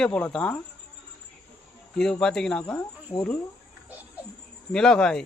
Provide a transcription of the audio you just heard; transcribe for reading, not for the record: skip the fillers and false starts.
போல தான் இது பார்த்தீங்கன்னாக்கா ஒரு மிளகாய்.